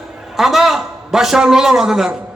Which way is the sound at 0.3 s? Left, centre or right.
Centre.